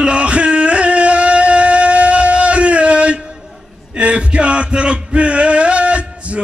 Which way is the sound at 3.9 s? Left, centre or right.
Right.